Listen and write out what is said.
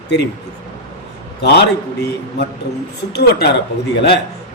தெரிவிக்குது. காரைக்குடி மற்றும் சுற்றுவட்டார பகுதிகளை